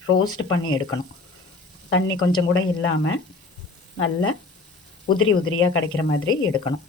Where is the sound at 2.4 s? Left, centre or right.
Left.